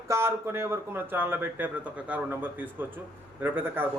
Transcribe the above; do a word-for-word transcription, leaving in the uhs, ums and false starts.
Car కొనే వరకు మన ఛానల్లో పెట్టే ప్రతి ఒక్క కారు నెంబర్ తీసుకోవచ్చు. మీరు ఎప్పుడైతే కారు.